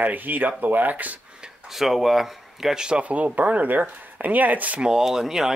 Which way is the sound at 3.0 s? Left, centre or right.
Right.